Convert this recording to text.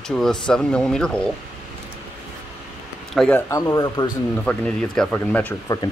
To a 7 millimeter hole. I'm a rare person, and the fucking idiot's got fucking metric fucking